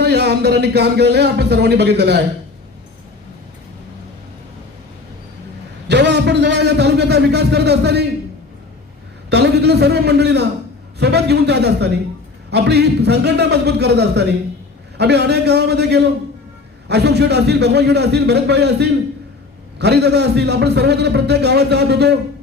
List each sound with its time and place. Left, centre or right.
0.0 s a man's voice: right
5.9 s a man's voice: right
9.3 s a man's voice: right